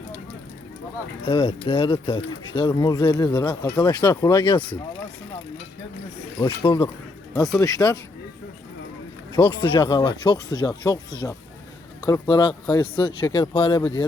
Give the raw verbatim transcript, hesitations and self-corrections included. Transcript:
Evet değerli takipçiler, muz elli lira. Arkadaşlar kolay gelsin. Hoş bulduk. Nasıl işler? Çok sıcak hava, çok sıcak, çok sıcak. kırk lira kayısı şekerpare mi diye.